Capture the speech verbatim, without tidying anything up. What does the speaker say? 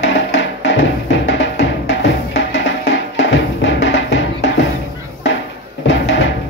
(no speech)